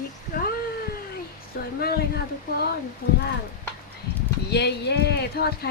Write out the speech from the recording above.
ว้ายสวยมากเลยค่ะทุกคนข้างล่าง เย่เย่ทอดไข่